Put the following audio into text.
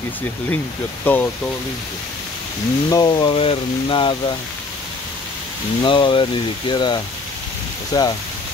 Aquí sí es limpio, todo, todo limpio. No va a haber nada, no va a haber ni siquiera, o sea,